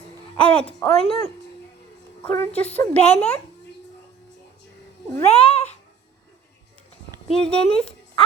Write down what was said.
Evet, oyunun kurucusu benim. Ve bildiğiniz.